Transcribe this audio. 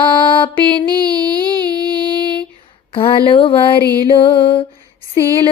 పాపిని కలువరిలో.